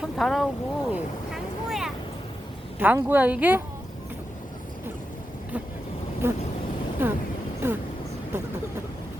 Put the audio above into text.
손 다 나오고. 방구야. 방구야 이게?